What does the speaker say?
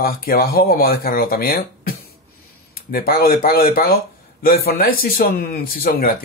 Aquí abajo, vamos a descargarlo también. De pago, de pago, de pago. Lo de Fortnite sí son gratis.